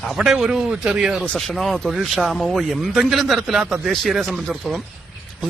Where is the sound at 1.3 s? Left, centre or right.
Centre.